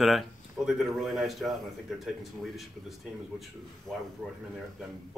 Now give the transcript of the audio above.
Today? Well, they did a really nice job, and I think they're taking some leadership of this team, which is why we brought him in there, them.